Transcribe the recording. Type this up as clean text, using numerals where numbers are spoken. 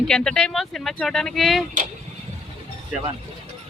ఇంకెంత టైమో సినిమా చూడడానికి? 7.